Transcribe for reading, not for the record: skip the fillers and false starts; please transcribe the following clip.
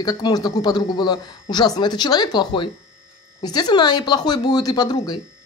Как можно такую подругу было ужасно? Это человек плохой. Естественно, и плохой будет и подругой.